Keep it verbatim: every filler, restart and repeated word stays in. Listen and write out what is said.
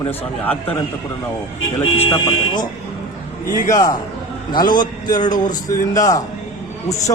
ಸ್ವಾಮಿ ಆಗ್ತಾರೆ ಅಂತ ಕೂಡ ನಾವು ಹೇಳಕ್ಕೆ ಇಷ್ಟಪಡ್ತಾ ಇದ್ದೀವಿ. ಈಗ ನಲವತ್ತೆರಡು ವರ್ಷದಿಂದ ಉತ್ಸವ.